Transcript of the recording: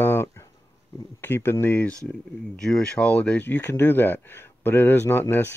Keeping these Jewish holidays, you can do that, but it is not necessary.